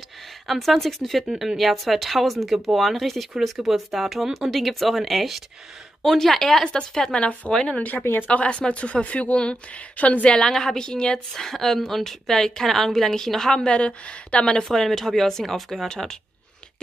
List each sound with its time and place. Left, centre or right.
0.5 s speech: centre
1.2 s speech: centre
1.6 s a woman's voice: centre
7.1 s a woman's voice: left
8.0 s speech: left
8.3 s speech: left
10.3 s a woman's voice: centre
13.7 s a woman's voice: left
14.6 s a woman's voice: centre
15.9 s a woman's voice: centre